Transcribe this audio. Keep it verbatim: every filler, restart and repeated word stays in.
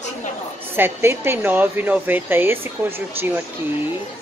setenta e nove reais e noventa centavos esse conjuntinho aqui.